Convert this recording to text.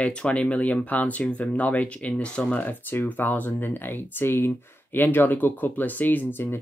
£20 million to him from Norwich in the summer of 2018. He enjoyed a good couple of seasons in the